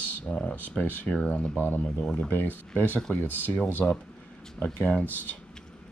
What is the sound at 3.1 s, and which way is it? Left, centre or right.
Speech, left.